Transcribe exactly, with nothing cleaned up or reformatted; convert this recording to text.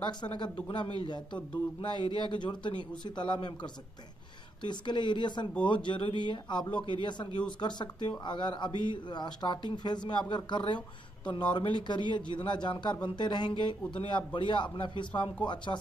Production अगर दुगना मिल जाए तो दुगना एरिया की जरूरत नहीं, उसी तालाब में हम कर सकते हैं। तो इसके लिए एरिएशन बहुत ज़रूरी है। आप लोग एरिएशन यूज़ कर सकते हो। अगर अभी स्टार्टिंग फेज में आप अगर कर रहे हो तो नॉर्मली करिए, जितना जानकार बनते रहेंगे उतने आप बढ़िया अपना फिश फार्म को अच्छा।